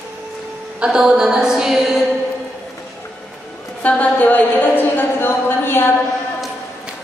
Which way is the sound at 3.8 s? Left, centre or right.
Left.